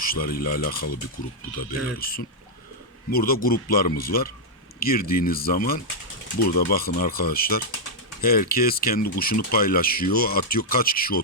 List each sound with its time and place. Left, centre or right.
0.0 s speech: left
2.0 s speech: left